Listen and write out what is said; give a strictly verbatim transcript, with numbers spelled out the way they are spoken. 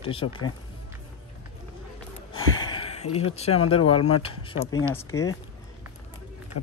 It's okay. এই হচ্ছে আমাদের ওয়ালমার্ট শপিং আজকে।